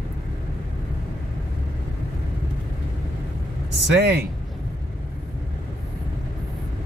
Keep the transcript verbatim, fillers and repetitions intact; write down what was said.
Cem.